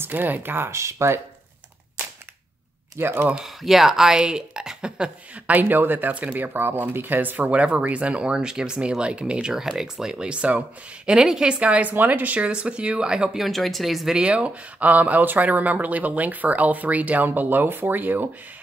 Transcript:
Good, gosh, but yeah, oh yeah, I know that that's going to be a problem because for whatever reason, orange gives me like major headaches lately. So in any case, guys, wanted to share this with you. I hope you enjoyed today's video. I will try to remember to leave a link for L3 down below for you.